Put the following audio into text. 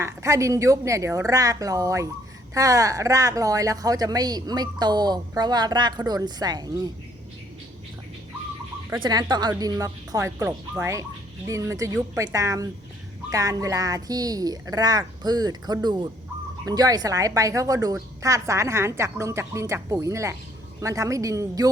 ถ้าดินยุบเนี่ยเดี๋ยวรากลอย ถ้ารากลอยแล้วเขาจะไม่โต เพราะว่ารากเขาโดนแสง เพราะฉะนั้นต้องเอาดินมาคอยกลบไว้ ดินมันจะยุบไปตาม กาลเวลาที่รากพืชเขาดูด มันย่อยสลายไปเขาก็ดูดธาตุสารอาหารจากดงจากดินจากปุ๋ยนั่นแหละ มันทำให้ดินยุบ